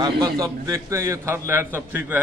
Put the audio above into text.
बस अब देखते हैं ये थर्ड लहर सब ठीक रहे।